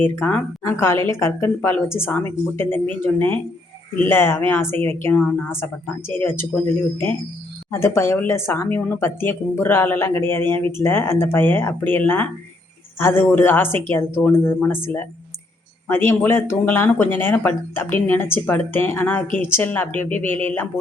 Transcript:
போயிருக்கான். நான் காலையில் கற்கண்டு பால் வச்சு சாமி கும்பிட்டேன் தம்பின்னு சொன்னேன். இல்லை, அவன் ஆசைக்கு வைக்கணும் அவன் ஆசைப்பட்டான். சரி வச்சுக்கோன்னு சொல்லி விட்டேன். அது பயவுள்ள சாமி ஒன்றும் பத்தியாக கும்பிட்ற ஆளெல்லாம் கிடையாது என் வீட்டில். அந்த பையன் அப்படியெல்லாம் அது ஒரு ஆசைக்கு அது தோணுது மனசில். மதியம் போல் தூங்கலான்னு கொஞ்சம் நேரம் அப்படின்னு நினச்சி படுத்தேன். ஆனால் கிச்சனில் அப்படி அப்படியே வேலையெல்லாம்.